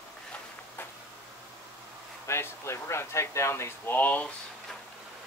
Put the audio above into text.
Basically, we're going to take down these walls.